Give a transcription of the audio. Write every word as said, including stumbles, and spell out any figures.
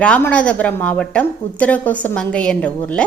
ராமநாதபுரம் மாவட்டம் உத்தரகோசமங்கை என்ற ஊரில்.